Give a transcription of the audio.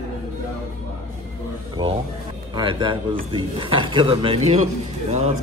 Cool. All right, that was the back of the menu. Now let's